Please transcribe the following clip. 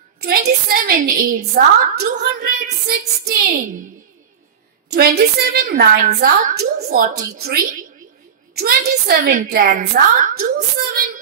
27 eights are 216. 27 nines are 243. 27 tens are 270.